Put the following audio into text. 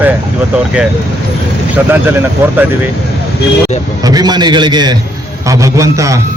ಇವತ್ತು ಅವ್ರಿಗೆ ಶ್ರದ್ಧಾಂಜಲಿನ ಕೋರ್ತಾ ಇದ್ದೀವಿ. ಅಭಿಮಾನಿಗಳಿಗೆ ಆ ಭಗವಂತ.